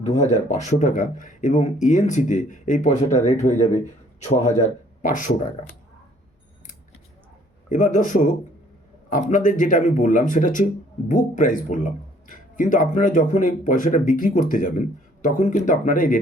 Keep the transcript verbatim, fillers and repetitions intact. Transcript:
দু হাজার পাঁচশো টাকা এবং ইএনসিতে এই পয়সাটা রেট হয়ে যাবে ছ হাজার পাঁচশো টাকা। এবার দর্শক, আপনাদের যেটা আমি বললাম সেটা হচ্ছে বুক প্রাইস বললাম, কিন্তু আপনারা যখন এই পয়সাটা বিক্রি করতে যাবেন তখন কিন্তু আপনারা এই রেট।